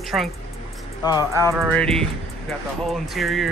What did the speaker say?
Trunk out already. Got the whole interior.